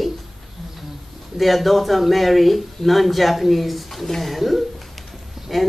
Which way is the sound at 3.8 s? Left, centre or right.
Centre.